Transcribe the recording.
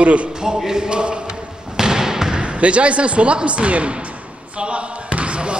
Vurur. Recai sen solak mısın yeğenim? Salak.